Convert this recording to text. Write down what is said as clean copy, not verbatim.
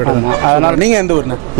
அதனால் நீங்கள் எந்த ஊர்ண்ணே?